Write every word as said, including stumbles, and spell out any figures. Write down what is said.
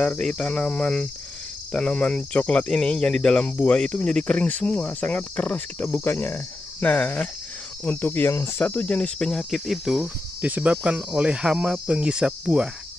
Dari tanaman tanaman coklat ini yang di dalam buah itu menjadi kering semua, sangat keras kita bukanya. Nah, untuk yang satu jenis penyakit itu disebabkan oleh hama penghisap buah.